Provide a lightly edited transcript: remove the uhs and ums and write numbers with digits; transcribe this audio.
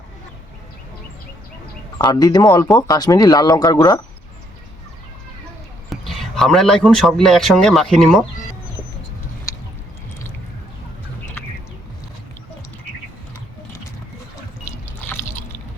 আর দিয়ে দিমো অল্প কাশ্মীরি লাল লঙ্কার গুঁড়া। হামরা এলা এখন সবগুলা একসঙ্গে মাখি নিমো।